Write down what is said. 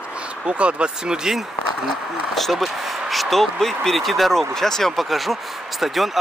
Около 20 минут в день, чтобы перейти дорогу. Сейчас я вам покажу стадион.